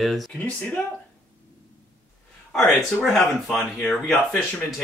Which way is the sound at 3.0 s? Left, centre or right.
Centre.